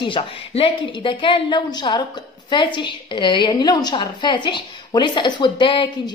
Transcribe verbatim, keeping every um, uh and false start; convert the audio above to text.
لكن إذا كان لون شعرك فاتح، يعني لون شعر فاتح وليس أسود داكن.